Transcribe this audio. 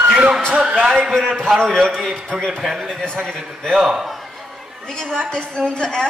유럽 첫 라이브를 바로 여기 독일 베를린에서 하게 됐는데요. Wie gesagt, es ist unser